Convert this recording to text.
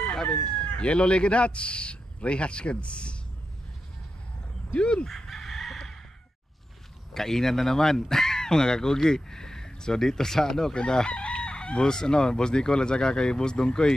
Yellow-legged hatch, Ray Hutchins. Yun. Kainan na naman mga kakugi. So dito sa ano kina Boss Nicole at saka kay Boss Dungkoy.